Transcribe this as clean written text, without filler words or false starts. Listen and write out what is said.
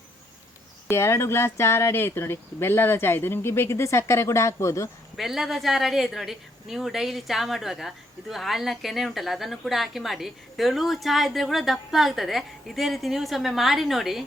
2 glass ಚಹಾ ready ಆಯ್ತು ನೋಡಿ, ಬೆಲ್ಲದ ಚಹಾ ಇದು. ನಿಮಗೆ ಬೇಕಿದ್ರೆ ಸಕ್ಕರೆ ಕೂಡ ಹಾಕ್ಬೋದು. ಬೆಲ್ಲದ ಚಹಾ ರೆಡಿ ಆಯ್ತು ನೋಡಿ. ನೀವು ಡೈಲಿ ಚಹಾ ಮಾಡುವಾಗ ಇದು ಹಾಲಿನ ಕೆನೆ ಉಂಟಲ್ಲ, ಅದನ್ನು ಕೂಡ ಹಾಕಿ ಮಾಡಿ. ತೆಳು ಚಹಾ ಇದ್ರೆ ಕೂಡ ದಪ್ಪ ಆಗ್ತದೆ. ಇದೇ ರೀತಿ ನೀವು ಒಮ್ಮೆ ಮಾಡಿ ನೋಡಿ.